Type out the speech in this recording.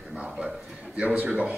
Come out, but I was here the